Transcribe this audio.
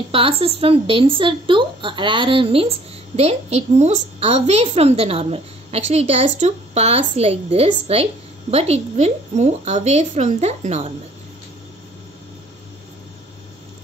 It passes from denser to rarer means then it moves away from the normal. Actually it has to pass like this, right? But it will move away from the normal.